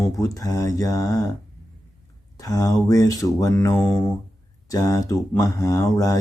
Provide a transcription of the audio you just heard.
Buddhāya. ท้าว Vessuvaṇṇo cātumahārā